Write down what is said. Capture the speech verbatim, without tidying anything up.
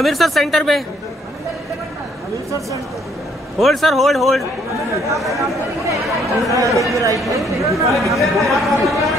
Aamir sir centre में। Hold sir, hold hold.